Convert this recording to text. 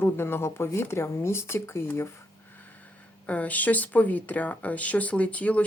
Забрудненого повітря в місті Київ. Щось з повітря, щось летіло.